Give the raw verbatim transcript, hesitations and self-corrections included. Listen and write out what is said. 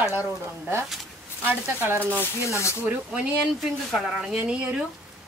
കളറൂടുണ്ട്. അടുത്ത കളർ നോക്കി നമുക്ക് ഒരു ഒനിയൻ പിങ്ക് കളറാണ്. ഞാൻ ഈ ഒരു